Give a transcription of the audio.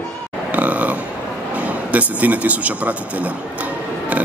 Desetine tisuća pratitelja.